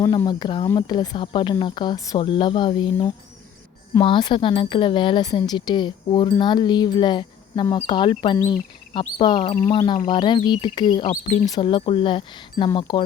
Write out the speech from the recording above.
நம்ம கிராமத்தில் சாப்பாடுனாக்கா சொல்லவா வேணும்? மாத கணக்கில் வேலை செஞ்சுட்டு ஒரு நாள் லீவில் நம்ம கால் பண்ணி அப்பா அம்மா நான் வரேன் வீட்டுக்கு அப்படின்னு சொல்லக்குள்ள நம்ம.